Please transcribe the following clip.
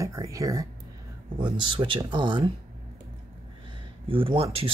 Right here. We'll go ahead and switch it on. You would want to